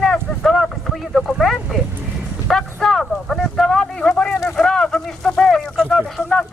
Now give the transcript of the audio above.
Несли здавати свої документи, так само вони здавали і говорили зразу між собою, казали, що в нас.